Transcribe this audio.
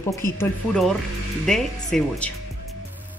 Un poquito el furor de cebolla.